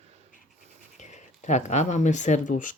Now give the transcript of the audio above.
Tak, a mamy serduszko.